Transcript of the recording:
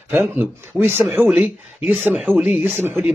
فهمتني؟ ويسمحوا لي يسمحوا لي يسمحوا لي.